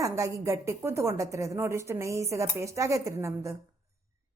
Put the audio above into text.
ಹಾಗಾಗಿ ಗಟ್ಟಿ ಕುಂತ್ಕೊಂಡತ್ರಿ ಅದು. ನೋಡ್ರಿ, ಇಷ್ಟು ನೈಸಾಗ ಪೇಸ್ಟ್ ಆಗೈತ್ರಿ ನಮ್ಮದು.